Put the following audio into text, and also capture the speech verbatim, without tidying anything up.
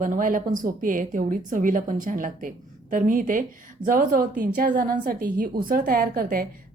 बनवायला पण सोपी आहे, तेवढी चवीला पण छान लागते. तर मी इथे जवळजवळ तीन चार जणांसाठी ही उसळ तयार करते.